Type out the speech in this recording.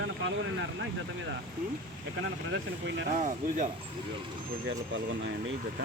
పాల్గొన్నారన్నా ఈ జత మీద? ఎక్కడైనా ప్రదర్శన పోయినారా? గురిజాల. గురిజాలలో పాల్గొన్నాయండి ఈ జత.